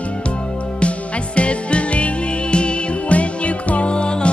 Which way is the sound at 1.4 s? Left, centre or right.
Left.